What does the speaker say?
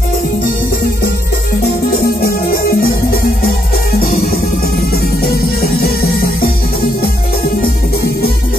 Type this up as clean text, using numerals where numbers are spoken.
(no speech)